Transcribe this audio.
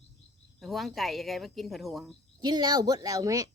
ผัดห่วงไก่ไก่มากินผัดห่วง กินแล้วเบิดแล้วแม่